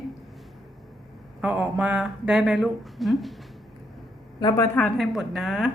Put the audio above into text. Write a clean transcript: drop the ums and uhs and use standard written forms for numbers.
เอาออกมาได้ไหมลูก รับประทานให้หมดนะ